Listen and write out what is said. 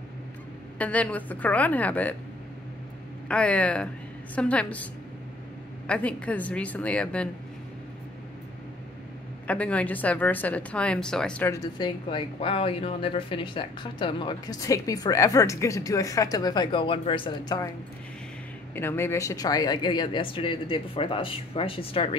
And then with the Quran habit, I sometimes, I think because recently I've been going just that verse at a time, so I started to think like, wow, you know, I'll never finish that khatam. It could take me forever to go to do a khatam if I go one verse at a time. You know, maybe I should try, like yesterday or the day before, I thought I should start